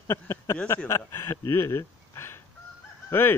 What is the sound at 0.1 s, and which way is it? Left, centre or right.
A man's voice, left.